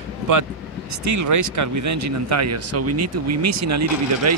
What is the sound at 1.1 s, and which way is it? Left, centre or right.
Speech, right.